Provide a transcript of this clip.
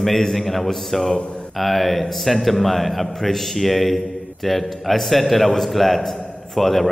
Amazing, and I sent them my appreciate that I said that I was glad for their.